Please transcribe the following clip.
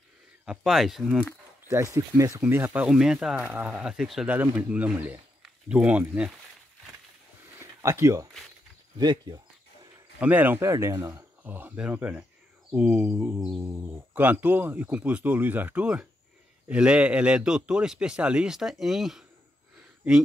Rapaz, não, aí você começa a comer, rapaz, aumenta a sexualidade da mulher, do homem, né? Aqui, ó. Vê aqui, ó. O Merão perdendo, ó. Ó, Merão perdendo. O cantor e compositor Luiz Arthur, ele é doutor especialista em